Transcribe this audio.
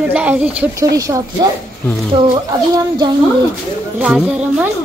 मतलब ऐसी छोटी छोटी शॉप्स है। तो अभी हम जाएंगे राधा रमन।